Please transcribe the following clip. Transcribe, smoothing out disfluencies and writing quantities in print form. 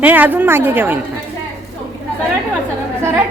नाही, अजून मागे घ्या वहिनी. सरळ.